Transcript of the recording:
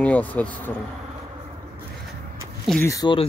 В эту сторону. И рессоры.